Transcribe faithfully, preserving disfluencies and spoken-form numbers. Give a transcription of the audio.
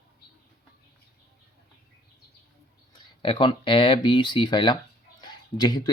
এখন A B C পাইলাম, যেহেতু।